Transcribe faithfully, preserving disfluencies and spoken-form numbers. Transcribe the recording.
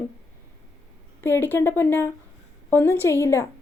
പേടിക്കണ്ട പൊന്നാ, ഒന്നും ചെയ്യില്ല.